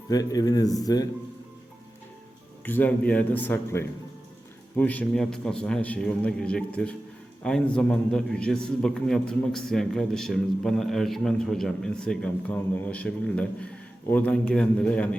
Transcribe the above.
Ve evinizde güzel bir yerde saklayın. Bu işlemi yaptıktan sonra her şey yoluna girecektir. Aynı zamanda ücretsiz bakım yaptırmak isteyen kardeşlerimiz bana Ercüment Hocam Instagram kanalına ulaşabilirler. Oradan gelenlere, yani